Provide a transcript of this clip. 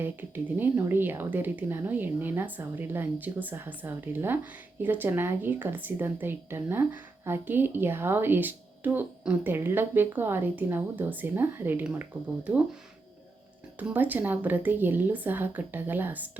ಇಟ್ಟಿದ್ದೀನಿ ನೋಡಿ. ಯಾವುದೇ ರೀತಿ ನಾನು ಎಣ್ಣೆನ ಸವರಿಲ್ಲ, ಹಂಚಿಗೂ ಸಹ ಸವರಿಲ್ಲ. ಈಗ ಚೆನ್ನಾಗಿ ಕಲಸಿದಂಥ ಹಿಟ್ಟನ್ನು ಹಾಕಿ ಎಷ್ಟು ತೆಳ್ಳಗೆ ಬೇಕೋ ಆ ರೀತಿ ನಾವು ದೋಸೆನ ರೆಡಿ ಮಾಡ್ಕೋಬೋದು. ತುಂಬ ಚೆನ್ನಾಗಿ ಬರುತ್ತೆ, ಎಲ್ಲೂ ಸಹ ಕಟ್ಟಾಗಲ್ಲ ಅಷ್ಟು.